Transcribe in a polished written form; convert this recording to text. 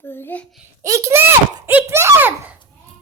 Böyle. İklim! İklim!